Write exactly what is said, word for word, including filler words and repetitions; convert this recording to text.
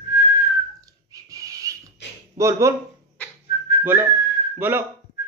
बोल बोल, बोलो बोलो।